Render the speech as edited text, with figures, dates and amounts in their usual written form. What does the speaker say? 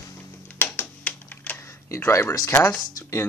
The driver is cast in